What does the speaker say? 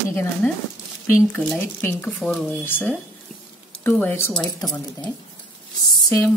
ಈಗ ನಾನು pink, light pink 4 wires, 2 wires white ತಗೊಂಡಿದ್ದೆ. ಸೇಮ್.